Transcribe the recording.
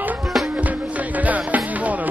Now, do you wanna